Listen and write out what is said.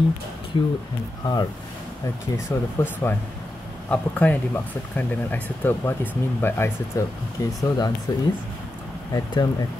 Q and R. Okay, so the first one, apakah yang dimaksudkan dengan isotope? What is meant by isotope? Okay, so the answer is atom.